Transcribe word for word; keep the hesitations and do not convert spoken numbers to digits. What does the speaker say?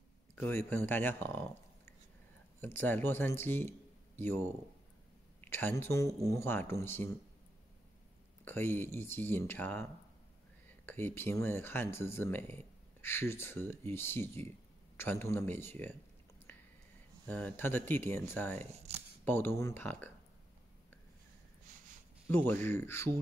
各位朋友，大家好。在洛杉矶有禅宗文化中心，可以一起饮茶，可以品味汉字之美、诗词与戏剧、传统的美学。呃，它的地点在鲍德温 Park。落日书。